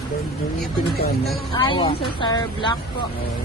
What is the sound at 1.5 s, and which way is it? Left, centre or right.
Speech, centre.